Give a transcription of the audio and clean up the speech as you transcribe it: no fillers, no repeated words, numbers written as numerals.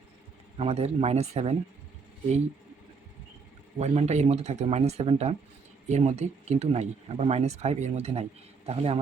আমাদের -7, এই ওয়াইয়ের মানটা এর মধ্যে থাকতে হবে, -7টা এর মধ্যে কিন্তু নাই, আবার -5 এর মধ্যে নাই। তাহলে।